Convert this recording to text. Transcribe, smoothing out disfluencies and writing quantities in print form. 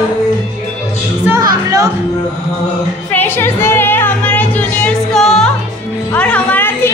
सो हम लोग फ्रेशर्स दे रहे हैं हमारे जूनियर्स को और हमारा।